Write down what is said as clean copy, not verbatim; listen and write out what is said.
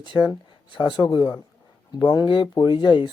শাসক দল। বঙ্গে পরিযায়ী।